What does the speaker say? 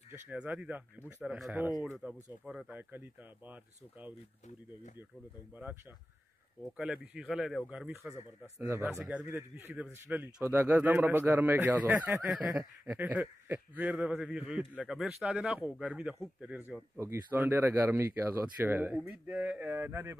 جشن ازادي ده، موږ طرف نه ټولو ته، مسافرو ته، کلي ته، بهر چې څوک اوري ګوري د ویډیو، ټولو ته مبارک شه. او کله بیخي غلی دی او ګرمي ښه زبردست ده، داسې ګرمي ده چې بیخي د پسې شنلي. 14 اګست دمره په ګرمۍ کې آزاد. میر د پسې بیخي لکه میر شته دی نه، خو ګرمي ده خوب ته ډېر زیات. پاکستان ډېره ګرمي کې آزاد شوی دی. امید دی نن.